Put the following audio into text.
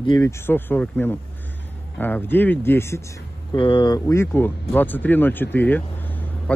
9 часов 40 минут. В 9:10 к УИКу 2304.